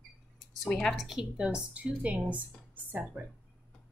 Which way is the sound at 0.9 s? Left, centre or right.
Centre.